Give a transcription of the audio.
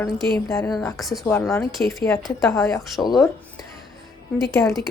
Geyimlərinin, aksesuarlarının keyfiyyəti daha yaxşı olur. İndi gəldik.